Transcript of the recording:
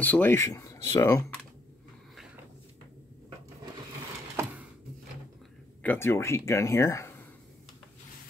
Insulation. So, got the old heat gun here.